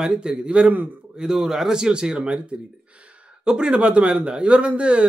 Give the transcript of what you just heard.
மாதிரி தெரியுது. இவரும் ஏதோ ஒரு அரசியல் செய்கிற மாதிரி தெரியுது. எப்படின்னு பார்த்த மாதிரி இருந்தா, இவர் வந்து